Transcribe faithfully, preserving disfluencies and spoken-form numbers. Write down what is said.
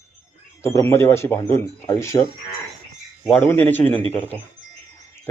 तो ब्रह्मदेवाशी भांडून आयुष्य वाढवून देण्याची विनंती करतो.